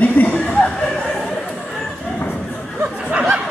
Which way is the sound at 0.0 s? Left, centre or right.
Left.